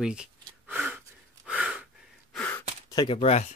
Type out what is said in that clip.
Week. Take a breath.